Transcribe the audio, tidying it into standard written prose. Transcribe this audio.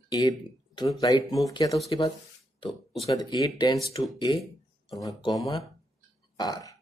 ए तो right move किया था उसके बाद, तो उसके बाद ए टेंड्स टू ए और वहां कॉमा are.